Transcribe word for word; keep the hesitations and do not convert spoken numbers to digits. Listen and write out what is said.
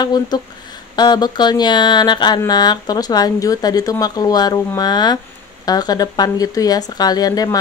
Untuk uh, bekalnya anak-anak. Terus lanjut tadi tuh mak keluar rumah uh, ke depan gitu ya, sekalian deh.